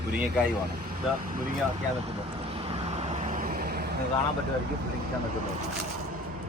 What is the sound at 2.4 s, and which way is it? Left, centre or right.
Vehicle, centre.